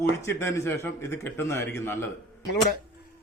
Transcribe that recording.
കുഴിച്ചിട്ടതിന് ശേഷം ഇത് കെട്ടുന്നതായിരിക്കും നല്ലത്. നമ്മളിവിടെ